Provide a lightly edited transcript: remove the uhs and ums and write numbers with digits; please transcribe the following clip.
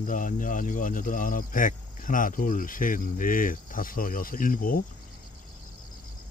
아니야, 아니고, 아니들, 하나, 100, 하나, 둘, 셋, 넷, 다섯, 여섯, 일곱.